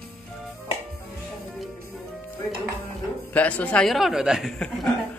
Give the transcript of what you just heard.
Bakso sayur ono ta?